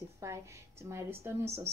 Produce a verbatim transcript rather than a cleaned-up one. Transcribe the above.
To my returning.